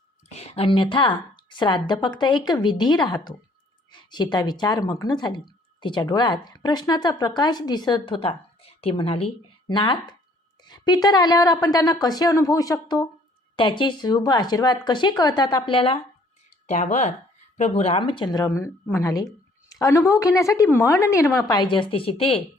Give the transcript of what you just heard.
अन्यथा श्राद्ध फक्त एक विधी राहतो. सीता विचारमग्न झाली. तिच्या डोळ्यात प्रश्नाचा प्रकाश दिसत होता. ती म्हणाली, नाथ, पितर आल्यावर आपण त्यांना कसे अनुभवू शकतो? त्याचे शुभ आशीर्वाद कसे कळतात आपल्याला? त्यावर प्रभू रामचंद्र म्हणाले, अनुभव घेण्यासाठी मन निर्मळ पाहिजे असते सीते.